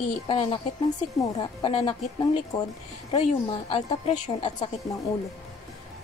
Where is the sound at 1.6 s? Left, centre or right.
Left.